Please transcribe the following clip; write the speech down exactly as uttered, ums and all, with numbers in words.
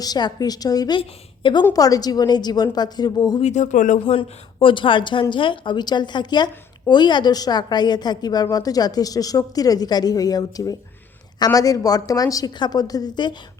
আকৃষ্ট হইবে এবং পরজীবনে জীবনপথের বহুবিধ প্রলোভন ও ঝড়ঝঞ্ঝায় অবিচল থাকিয়া ওই আদর্শ আঁকড়াইয়া থাকিবার মতো যথেষ্ট শক্তির অধিকারী হইয়া উঠিবে। আমাদের বর্তমান শিক্ষা পদ্ধতিতে।